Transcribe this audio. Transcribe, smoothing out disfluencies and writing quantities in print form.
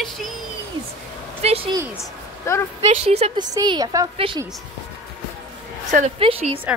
Fishies! Fishies! Little fishies of the sea. I found fishies. So the fishies are